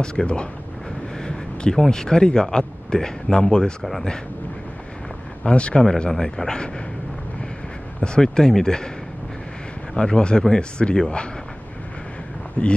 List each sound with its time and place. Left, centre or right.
0.0 s speech: centre
1.1 s a sound: centre
1.8 s speech: centre
5.4 s speech: left
8.0 s speech: centre
9.9 s speech: centre
12.6 s speech: left